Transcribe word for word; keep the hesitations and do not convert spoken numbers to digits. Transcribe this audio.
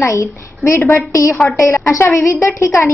नाहीत. वीटभट्टी, हॉटेल अशा विविध ठिकाणी.